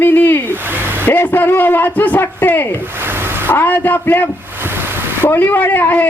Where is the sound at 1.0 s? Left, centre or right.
Left.